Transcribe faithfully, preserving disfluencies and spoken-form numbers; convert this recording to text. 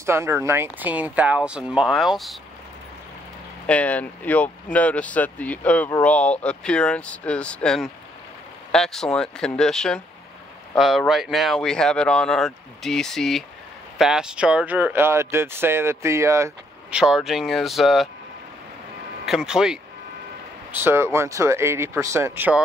Under nineteen thousand miles, and you'll notice that the overall appearance is in excellent condition. Uh, right now we have it on our D C fast charger. Uh, it did say that the uh, charging is uh, complete, so it went to an eighty percent charge.